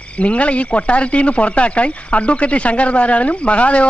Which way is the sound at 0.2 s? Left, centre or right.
Left.